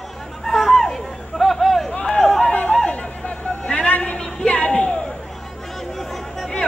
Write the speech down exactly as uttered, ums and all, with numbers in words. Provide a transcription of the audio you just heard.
Narangi mi piabi. Iyo.